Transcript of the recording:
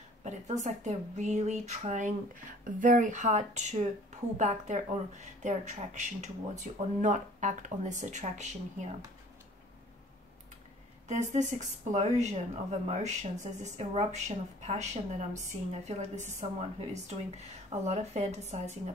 But it feels like they're really trying very hard to pull back their attraction towards you or not act on this attraction here. There's this explosion of emotions. There's this eruption of passion that I'm seeing. I feel like this is someone who is doing a lot of fantasizing.